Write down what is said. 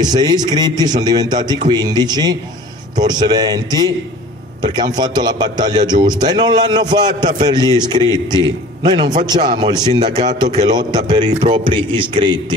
6 iscritti sono diventati 15, forse 20, perché hanno fatto la battaglia giusta e non l'hanno fatta per gli iscritti. Noi non facciamo il sindacato che lotta per i propri iscritti.